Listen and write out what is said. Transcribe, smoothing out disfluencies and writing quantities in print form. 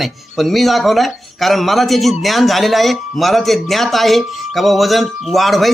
नाही, पण मी दाखवलं आहे कारण मला त्याची ज्ञान झालेलं आहे, मला ते ज्ञात आहे का बा वजन वाढवायचं.